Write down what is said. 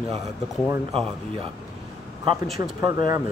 The crop insurance program.